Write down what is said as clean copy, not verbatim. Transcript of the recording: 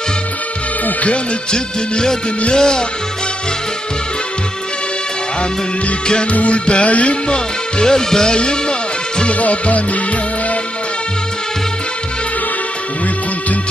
وكانت الدنيا دنيا، عام اللي كانوا البهايمة يا البهايمة في الغابانية. وين كنت انت؟